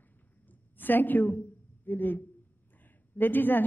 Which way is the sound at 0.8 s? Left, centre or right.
Left.